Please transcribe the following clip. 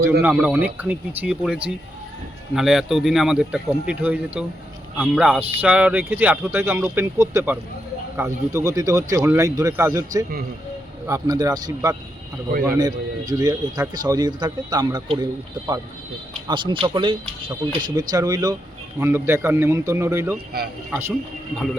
জন্য আমরা অনেকখানি পিছিয়ে পড়েছি, নাহলে এতদিনে আমাদেরটা কমপ্লিট হয়ে যেত। আমরা আশা রেখেছি 18 তারিখ আমরা ওপেন করতে পারবো। কাজ দ্রুত গতিতে হচ্ছে, হোল নাইট ধরে কাজ হচ্ছে। আপনাদের আশীর্বাদ আর ভগবানের যদি এ থাকে, সহযোগিতা থাকে, তা আমরা করে উঠতে পারবো। আসুন সকলে, সকলকে শুভেচ্ছা রইল, মণ্ডপ দেখার নেমন্তন্ন রইল। আসুন, ভালো।